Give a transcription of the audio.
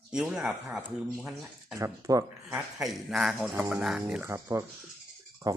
อิ๋วล่าผ้าพื้นมันละอัน ครับ พวก หาไถนาเฮาธรรมดานี่ล่ะ ครับ พวก